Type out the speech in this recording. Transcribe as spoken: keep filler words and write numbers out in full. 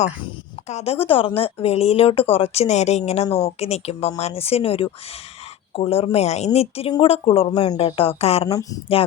കതക് തുറന്ന് വെളിയിലോട്ട് കുറച്ച് നേരം ഇങ്ങനെ നോക്കി നിൽക്കുമ്പോൾ മനസ്സിനൊരു കുളിർമയാണ്. ഇന്ന് ഇത്തിരിയും കൂടെ കുളിർമയുണ്ട് കേട്ടോ. കാരണം.